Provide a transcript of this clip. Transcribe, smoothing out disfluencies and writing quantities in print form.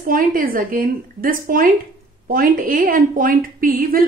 Point is again, this point, point A and point P will